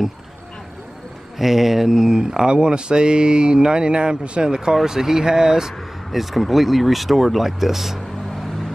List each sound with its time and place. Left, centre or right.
1.4 s mantra: centre
4.8 s speech: centre
6.1 s speech: centre